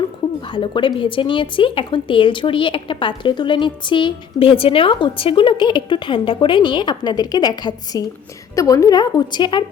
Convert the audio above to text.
খুব ভালো করে ভেজে নিয়েছি। এখন তেল ঝরিয়ে একটা পাত্রে তুলে নিচ্ছি। ভেজে নেওয়া উচ্ছেগুলোকে একটু ঠান্ডা করে নিয়ে আপনাদেরকে দেখাচ্ছি। তো বন্ধুরা, উচ্ছে আর